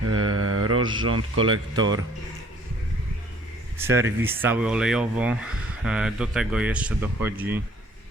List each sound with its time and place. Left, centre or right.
0.0 s mantra: right
1.0 s speech: right
1.7 s speech: centre
3.8 s speech: centre